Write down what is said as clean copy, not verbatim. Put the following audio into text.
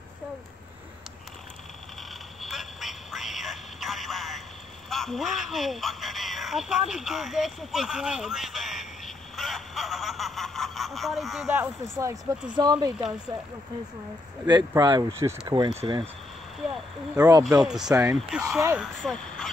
So, wow. I thought he'd do this with his legs. I thought he'd do that with his legs, but the zombie does that with his legs. That probably was just a coincidence. Yeah. They're all built the same. He shakes like.